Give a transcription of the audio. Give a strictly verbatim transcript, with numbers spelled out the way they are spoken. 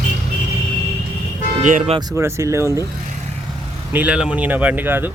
Gear box కూడా సీల్లే ఉంది. నీళ్ళలో మునిగిన బండి కాదు.